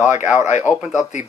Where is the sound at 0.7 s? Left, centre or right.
Left.